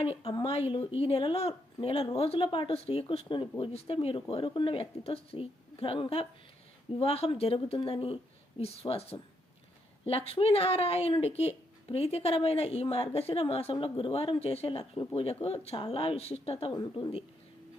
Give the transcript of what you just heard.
అమ్మాయిలు ఈ నెలలో నెల రోజుల పాటు శ్రీకృష్ణుని పూజిస్తే మీరు కోరుకున్న వ్యక్తితో శీఘ్రంగా వివాహం జరుగుతుందని విశ్వాసం. లక్ష్మీనారాయణుడికి ప్రీతికరమైన ఈ మార్గశిర మాసంలో గురువారం చేసే లక్ష్మీ పూజకు చాలా విశిష్టత ఉంటుంది.